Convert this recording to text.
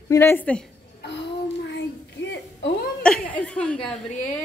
Mira este. Oh my God. Oh my God. Es Juan Gabriel.